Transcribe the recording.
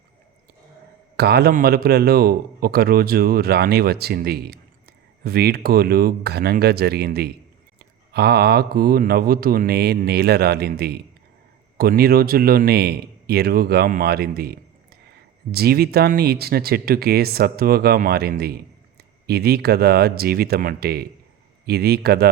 కాలం మలుపులలో ఒకరోజు రానే వచ్చింది. వీడ్కోలు ఘనంగా జరిగింది. ఆ ఆకు నవ్వుతూనే నేల రాలింది. కొన్ని రోజుల్లోనే ఎరువుగా మారింది. జీవితాన్ని ఇచ్చిన చెట్టుకే సత్తువగా మారింది. ఇది కదా జీవితమంటే. ఇది కదా.